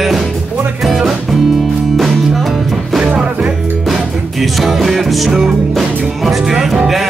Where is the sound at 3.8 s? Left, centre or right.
Centre.